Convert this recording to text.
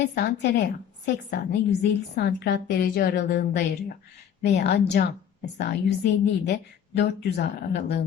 Mesela tereyağı 80 ile 150 santigrat derece aralığında eriyor. Veya cam mesela 150 ile 400 aralığında.